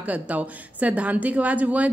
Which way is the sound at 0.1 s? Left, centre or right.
Right.